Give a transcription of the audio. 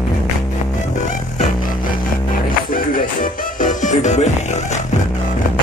Arif Production Remix.